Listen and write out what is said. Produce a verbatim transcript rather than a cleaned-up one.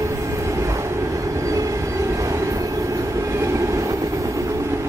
(no speech)